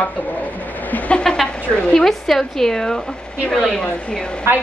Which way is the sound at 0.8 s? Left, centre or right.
Left.